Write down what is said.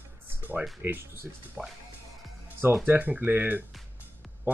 It's like H.265. So technically,